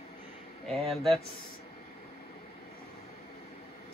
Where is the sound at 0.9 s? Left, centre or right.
Centre.